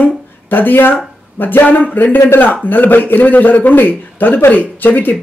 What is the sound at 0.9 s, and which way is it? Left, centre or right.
Speech, left.